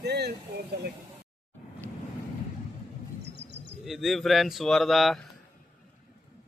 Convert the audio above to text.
ఇది ఫ్రెండ్స్ వరద.